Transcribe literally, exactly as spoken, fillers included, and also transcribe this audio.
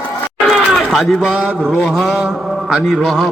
अलिबाग, रोहा आणि रोहा.